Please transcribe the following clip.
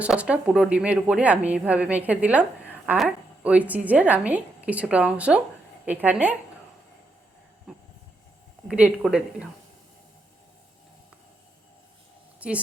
সসটা পুরো ডিমের উপরে আমি এইভাবে মেখে দিলাম। আর ওই চিজের আমি কিছুটা অংশ এখানে গ্রেট করে দিলাম। চিজ।